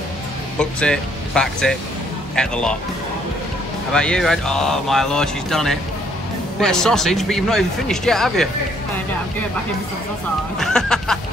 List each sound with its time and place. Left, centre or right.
0.6 s speech: centre
3.9 s speech: centre
10.6 s speech: centre